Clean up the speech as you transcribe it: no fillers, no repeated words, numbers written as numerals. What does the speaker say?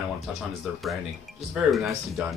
I want to touch on is their branding. Just very nicely done.